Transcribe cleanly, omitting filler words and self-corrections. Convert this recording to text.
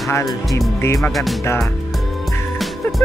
Mahal, hindi maganda.